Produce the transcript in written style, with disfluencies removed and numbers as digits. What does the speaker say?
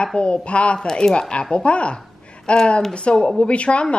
Apple pie thing, apple pie. So we'll be trying